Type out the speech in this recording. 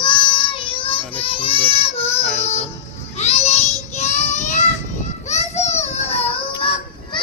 অনেক সুন্দর আয়োজন।